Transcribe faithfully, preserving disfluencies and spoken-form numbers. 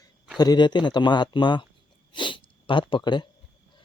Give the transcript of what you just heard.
ખરી રહેતી ને તમારા હાથમાં ભાત પકડે.